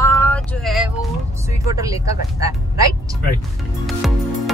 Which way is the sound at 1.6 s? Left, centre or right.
Centre.